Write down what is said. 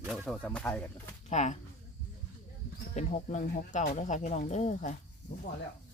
เดี๋ยวโทรศัพท์มาไทยกัน ค่ะ เป็น6169เด้อค่ะ พี่น้องเด้อค่ะ ผมบอกแล้ว